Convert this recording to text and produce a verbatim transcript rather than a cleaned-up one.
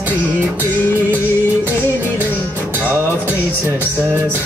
संस्कृति आफ्नै छ।